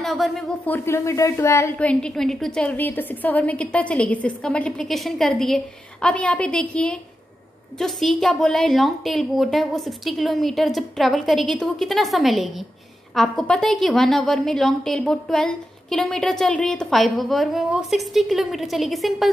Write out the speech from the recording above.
Our में वो 4 kilometre 12, 20, 22 चल रही है, तो 6 आवर में कितना चलेगी, 6 का मल्टीप्लिकेशन कर दिए। अब यहाँ पे देखिए जो सी क्या बोला है, long tail boat है वो 60 किलोमीटर जब ट्रैवल करेगी तो वो कितना समय लेगी। आपको पता है कि 1 आवर में long tail boat 12 kilometre चल रही है, तो 5 आवर में वो 60 किलोमीटर चलेगी। सिंपल।